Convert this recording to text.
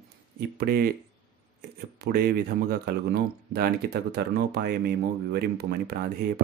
ఇప్పుడే ఎప్పుడే విధముగా కలుగునో దానికి తగు తరుణోపాయమేమో వివరింపుమని ప్రాధేయప.